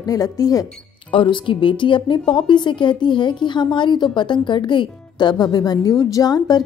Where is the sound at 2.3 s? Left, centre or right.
Left.